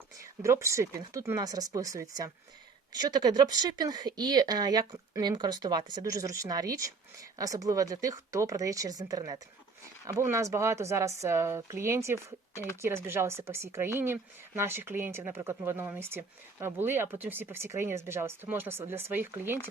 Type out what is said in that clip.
Дропшипінг. Тут у нас розписується, що таке дропшипінг і як ним користуватися. Дуже зручна річ, особливо для тих, хто продає через інтернет. Або у нас багато зараз клієнтів, які розбіжалися по всій країні. Наших клієнтів, наприклад, ми в одному місці були, а потім всі по всій країні розбіжалися. То можна для своїх клієнтів.